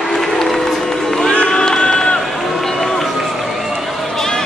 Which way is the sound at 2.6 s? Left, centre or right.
Centre.